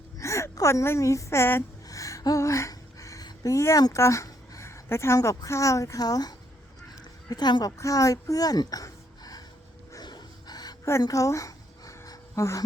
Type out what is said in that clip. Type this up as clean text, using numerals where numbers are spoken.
คนไม่มีแฟน โอ้ย ไปเยี่ยมก็ ไปทำกับข้าวให้เขา ไปทำกับข้าวให้เพื่อน เพื่อนเขา